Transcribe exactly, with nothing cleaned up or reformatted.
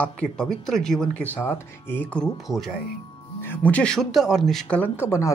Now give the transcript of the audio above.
आपके पवित्र जीवन के साथ एक रूप हो जाए। मुझे शुद्ध और निष्कलंक बना।